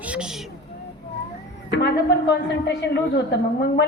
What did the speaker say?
माझं पण concentration loose होतं. मग मग मला.